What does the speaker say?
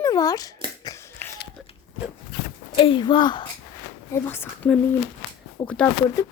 Mi var? Eyvah. Eyvah, saklanayım. O kadar gördüm.